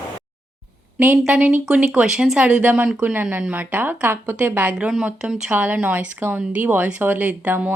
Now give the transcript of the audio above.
నేను తనని కొన్ని క్వశ్చన్స్ అడుగుదాం అనుకున్నాను అనమాట. కాకపోతే బ్యాక్గ్రౌండ్ మొత్తం చాలా నాయిస్గా ఉంది, వాయిస్ ఓవర్లో ఇద్దాము.